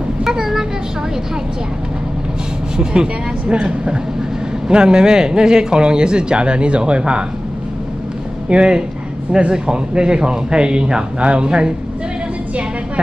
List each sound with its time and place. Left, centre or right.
0.2 s vehicle: centre
2.8 s speech: right
8.5 s speech: right